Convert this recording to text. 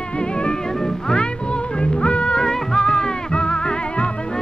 I'm always high, high, high up in the